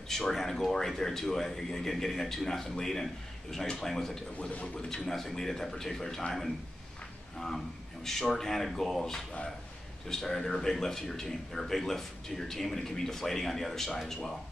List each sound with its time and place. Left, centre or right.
0.1 s a man's voice: centre
4.4 s speech: left
4.7 s a man's voice: centre